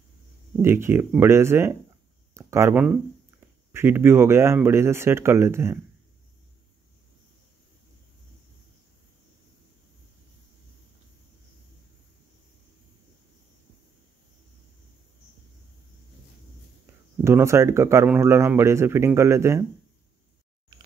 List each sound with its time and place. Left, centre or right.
0.6 s speech: centre
17.2 s speech: centre
20.7 s a sound: centre